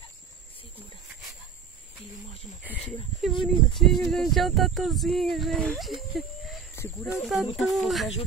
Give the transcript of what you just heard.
Segura. Ele morde, não pode segurar. Que bonitinho, gente. É um tatuzinho, gente. Segura, é um tatu.